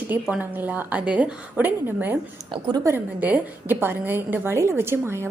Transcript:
போனாங்களா அது உடனே நம்ம குருபரம் வந்து இங்கே பாருங்க, இந்த வலையில வச்சு மாயாவை